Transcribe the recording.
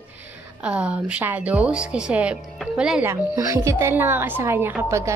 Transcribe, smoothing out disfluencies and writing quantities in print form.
shadows kasi wala lang. Nakikita lang ako sa kanya kapag.